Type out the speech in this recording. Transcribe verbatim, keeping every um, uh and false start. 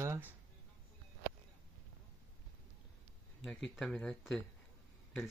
Y aquí está, mira, este, el